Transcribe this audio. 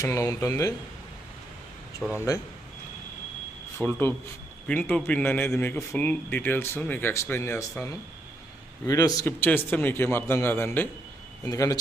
లో ఉంటుంది. చూడండి, full to pin to pin అనేది మీకు ఫుల్ డీటెయిల్స్ మీకు ఎక్స్ప్లెయిన్ చేస్తాను. వీడియో స్కిప్ చేస్తే మీకు ఏం అర్థం కాదండి, ఎందుకంటే.